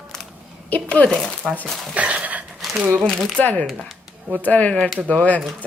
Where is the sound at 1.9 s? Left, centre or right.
Right.